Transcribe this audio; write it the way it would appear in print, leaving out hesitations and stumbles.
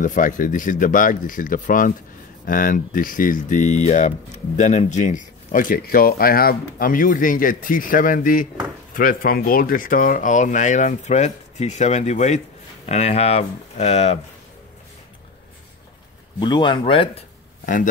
The factory. This is the back, this is the front, and this is the denim jeans. Okay, so I'm using a T70 thread from Goldstar, all nylon thread, T70 weight, and I have blue and red, and